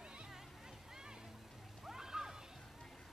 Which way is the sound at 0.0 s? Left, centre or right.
Right.